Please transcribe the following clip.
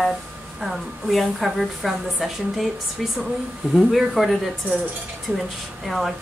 We uncovered from the session tapes recently. Mm-hmm. We recorded it to 2-inch analog.